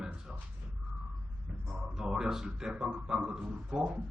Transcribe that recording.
너 어렸을 때 빵긋빵긋 웃고.